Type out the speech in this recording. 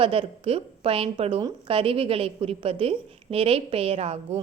பயன்படும் கருவிகளை குறிப்பது நிறைப்பெயராகும்.